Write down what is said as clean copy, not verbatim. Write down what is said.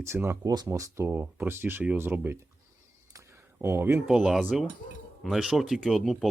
Ціна космос, то простіше його зробити. О, він полазив, знайшов тільки одну.